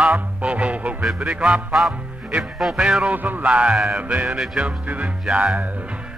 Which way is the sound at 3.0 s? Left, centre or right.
Right.